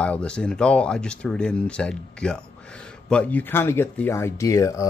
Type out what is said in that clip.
This in at all. I just threw it in and said go. But you kind of get the idea.